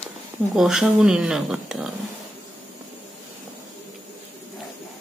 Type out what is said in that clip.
গসাগু নির্ণয় করতে হবে।